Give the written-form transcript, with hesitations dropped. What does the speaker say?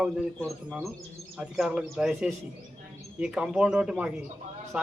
ఉందని కోరుతున్నాను. అధికారులకు దయచేసి ఈ కాంపౌండ్ ఒకటి మాకు.